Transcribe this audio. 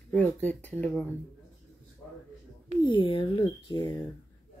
Real good tenderoni. Yeah, look, yeah.